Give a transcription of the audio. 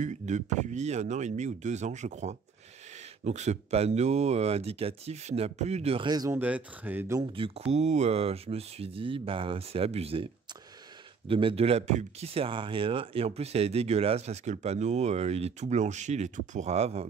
Depuis 1 an et demi ou 2 ans, je crois. Donc ce panneau indicatif n'a plus de raison d'être. Et donc du coup, je me suis dit, bah, c'est abusé de mettre de la pub qui sert à rien. Et en plus, elle est dégueulasse parce que le panneau, il est tout blanchi, il est tout pourrave.